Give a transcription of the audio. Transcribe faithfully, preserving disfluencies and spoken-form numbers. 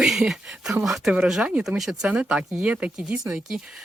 Томати врожайні, тому що це не так. Є такі дійсно, які.